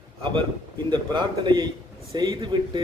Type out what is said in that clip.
அவர் இந்த பிரார்த்தனையை செய்துவிட்டு.